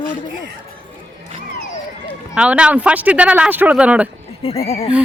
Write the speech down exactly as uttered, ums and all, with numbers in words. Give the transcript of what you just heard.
ಅವನ ಅವ್ನು ಫಸ್ಟ್ ಇದ್ದಾನ, ಲಾಸ್ಟ್ ಉಳ್ದ ನೋಡು.